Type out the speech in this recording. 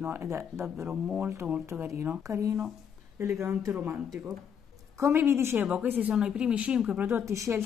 Ed è davvero molto molto carino, carino, elegante, romantico. Come vi dicevo, questi sono i primi 5 prodotti scelti.